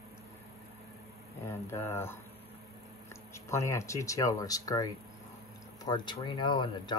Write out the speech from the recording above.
And Pontiac GTO looks great. Ford Torino and the